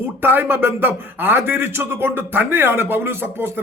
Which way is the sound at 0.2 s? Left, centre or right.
Right.